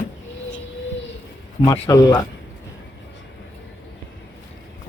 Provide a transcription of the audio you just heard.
মাশাল্লাহ।